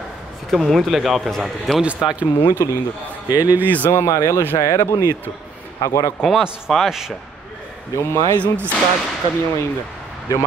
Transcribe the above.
Fica muito legal, pesado. Deu um destaque muito lindo. Ele lisão amarelo já era bonito. Agora com as faixas, deu mais um destaque pro caminhão ainda. Deu